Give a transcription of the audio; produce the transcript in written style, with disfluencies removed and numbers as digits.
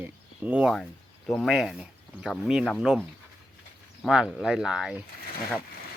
งัวตัวแม่นี่ครับมีน้ำนม มาหลายๆนะครับ